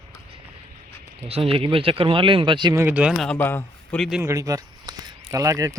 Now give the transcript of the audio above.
તો સંજય કે બે ચક્કર મારી લઈને પછી મેં કીધું હે ને આ બા પૂરી દઈને ઘડીક વાર કલાક એક.